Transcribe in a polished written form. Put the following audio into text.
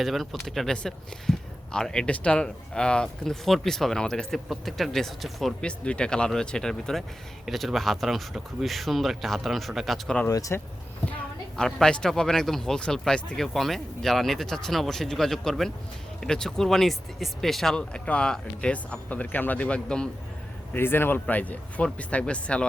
যাবেন প্রত্যেকটা ড্রেসের। আর এই ড্রেসটার কিন্তু 4 পিস পাবেন আমাদের কাছ থেকে। প্রত্যেকটা ড্রেস হচ্ছে 4 পিস, দুইটা কালার রয়েছে এটার ভিতরে। এটা চলবে হাতার অংশটা, খুবই সুন্দর একটা হাতার অংশটা কাজ করা রয়েছে। আর প্রাইসটাও পাবেন একদম হোলসেল প্রাইস থেকেও কমে। যারা নিতে চাচ্ছেন অবশ্যই যোগাযোগ করবেন। এটা হচ্ছে কুরবানি স্পেশাল একটা ড্রেস, আপনাদেরকে আমরা দেবো একদম রিজনেবল প্রাইসে। 4 পিস থাকবে, সালোয়ার।